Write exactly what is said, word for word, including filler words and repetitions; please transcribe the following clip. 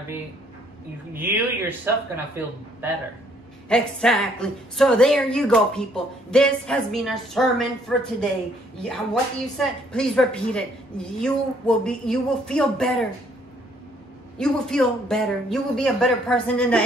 Be you, you yourself gonna feel better. Exactly. So there you go, people. This has been our sermon for today. Yeah, what you said, please repeat it. You will be, you will feel better. You will feel better. You will be a better person in the